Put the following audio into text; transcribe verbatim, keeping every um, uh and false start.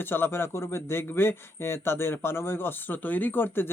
চলাফেরা করবে, দেখবে, তাদের পারমাণবিক অস্ত্র তৈরি করতে।